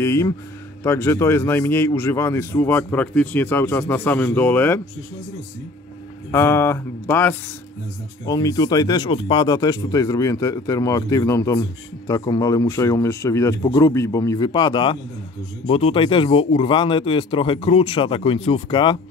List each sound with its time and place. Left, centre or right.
0.0 s a man's voice: centre
6.3 s a man's voice: centre